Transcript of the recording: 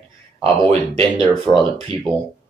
I've always been there for other people.